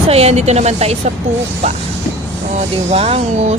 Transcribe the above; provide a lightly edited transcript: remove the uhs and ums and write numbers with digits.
So, ayan, dito naman tayo sa Pupa. O, di ba? Ang